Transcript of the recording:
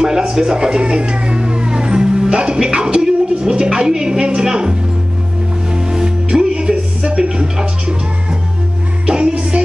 My last verse about an ant. That will be up to you ukuthi uzibuze, are you an ant now? Do you have a servanthood attitude? Can you serve?